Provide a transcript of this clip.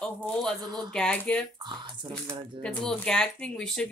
a hole as a little gag gift. Oh, that's what I'm gonna do. That's a little gag thing. We should.